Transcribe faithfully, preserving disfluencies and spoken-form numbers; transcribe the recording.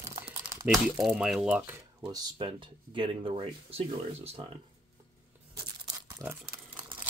Maybe all my luck was spent getting the right secret lairs this time. But.